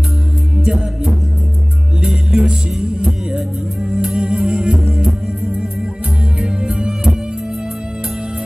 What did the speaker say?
Nca li lub siab nyiam.